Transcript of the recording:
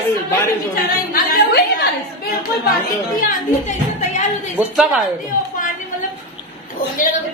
बारिश हो रही थी। बिल्कुल बारिश, इतनी आंधी, जैसे तैयार हो। गुस्सा का है? पानी मतलब।